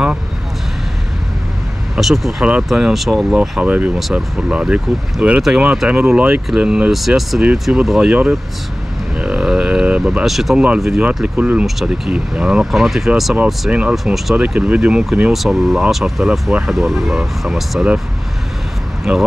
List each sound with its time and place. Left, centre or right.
2.0 s speech: centre
2.4 s speech: centre
9.2 s a sound: centre
10.2 s speech: centre
11.3 s speech: centre
13.9 s speech: centre
14.3 s speech: centre
15.3 s speech: centre
19.1 s speech: centre